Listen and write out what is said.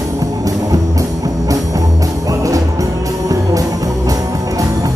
(no speech)